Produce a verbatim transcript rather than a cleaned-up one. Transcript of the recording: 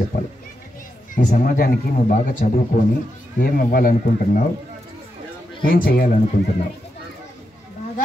చెప్పాలి. ఈ సమాజానికి నువ్వు బాగా చదువుకొని ఏం అవ్వాలనుకుంటున్నావు, ఏం చేయాలనుకుంటున్నావు? బాగా.